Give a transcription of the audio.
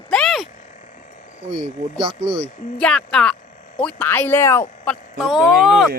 โอ้ยโคตรยักษ์เลย ยักษ์อ่ะ โอ้ยตายแล้ว ปัดโต